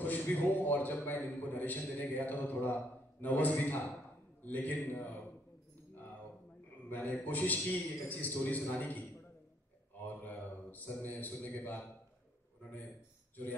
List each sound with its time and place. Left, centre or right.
0.0 s a man's voice: left
6.9 s a man's voice: left
10.0 s a man's voice: left